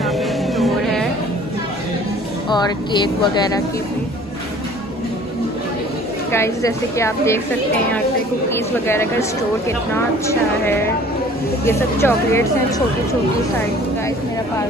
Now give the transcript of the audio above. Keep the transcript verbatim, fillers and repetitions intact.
यहाँ पे स्टोर है और केक वगैरह के भी। गाइस जैसे कि आप देख सकते हैं यहाँ पे कुकीज़ वगैरह का स्टोर कितना अच्छा है। ये सब चॉकलेट्स हैं छोटी छोटी साइज। गाइस मेरा।